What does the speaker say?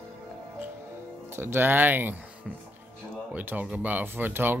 Today, we talk about photography.